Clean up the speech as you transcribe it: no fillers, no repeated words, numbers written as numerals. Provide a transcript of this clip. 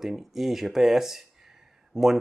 e GPS.